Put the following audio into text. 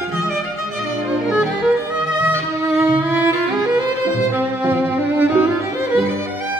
(no speech)